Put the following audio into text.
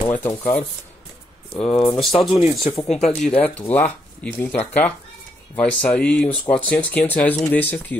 Não é tão caro. Nos Estados Unidos, se você for comprar direto lá e vir pra cá, vai sair uns 400, 500 reais um desse aqui.